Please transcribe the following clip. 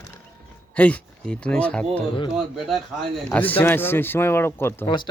হেই, এটা নেই 7 টাকা। তোমার বেটা খায় না। আর সিমাই বড় কত?